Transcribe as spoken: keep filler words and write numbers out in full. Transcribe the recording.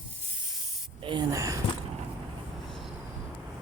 Ayan na.